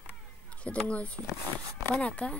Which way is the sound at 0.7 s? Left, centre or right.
Centre.